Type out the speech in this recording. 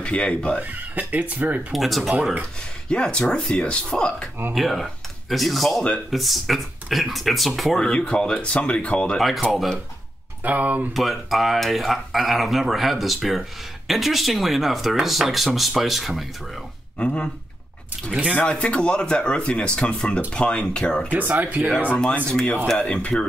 IPA, but... It's very porter. It's a porter. Yeah, it's earthy as fuck. Mm-hmm. Yeah. You called it. It's a porter. Or you called it. Somebody called it. I called it. But I've never had this beer. Interestingly enough, there is like some spice coming through. Mm-hmm. Now, I think a lot of that earthiness comes from the pine character. This IPA that reminds me of that Imperial.